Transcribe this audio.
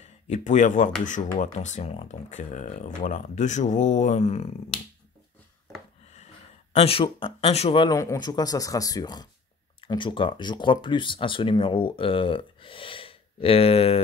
Il peut y avoir deux chevaux, attention. Hein. Donc voilà, deux chevaux. Un cheval, en tout cas, ça sera sûr. En tout cas, je crois plus à ce numéro.